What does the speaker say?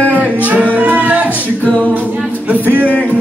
Trying to let you go. The feeling.